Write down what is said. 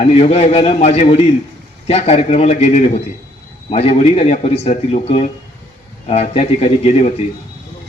आणि योगायोगानं माझे वडील त्या कार्यक्रमाला गेलेले होते. माझे वडील आणि या परिसरातील लोक त्या ठिकाणी गेले होते.